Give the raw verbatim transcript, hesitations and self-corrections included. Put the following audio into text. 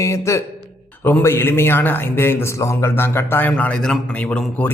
ரொம்ப எளிமையான ஐந்தே ஐந்து ஸ்லோகங்கள் தான். கட்டாயம் நாளை தினம் அனைவரும் கூறி.